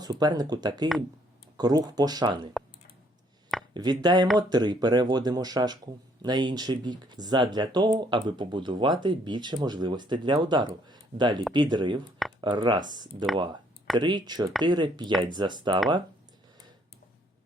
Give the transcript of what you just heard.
Супернику такий круг пошани. Віддаємо 3, переводимо шашку на інший бік, задля того, аби побудувати більше можливостей для удару. Далі підрив. Раз, два, три, чотири, п'ять. Застава.